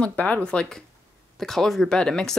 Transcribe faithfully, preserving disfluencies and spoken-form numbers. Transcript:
Look bad with like the color of your bed. It makes